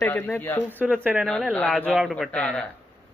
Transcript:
कितने खूबसूरत से रहने वाले लाजवाब दुपट्टे हैं।